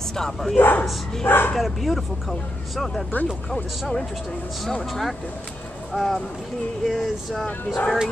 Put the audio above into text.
Stopper. He is. He's got a beautiful coat. So that brindle coat is so interesting and so attractive. He's very